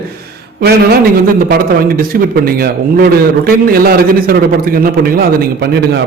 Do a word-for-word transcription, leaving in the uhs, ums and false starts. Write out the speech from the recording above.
வேணும்னா நீங்கள் வந்து இந்த படத்தை வாங்கி டிஸ்ட்ரிபியூட் பண்ணீங்க. உங்களோட ரொட்டீன் எல்லா ரஜினி சாரோட படத்துக்கு என்ன பண்ணுவீங்களோ அதை நீங்கள் பண்ணிடுங்க.